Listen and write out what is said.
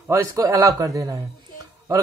और इसको अलाउ कर देना है। और।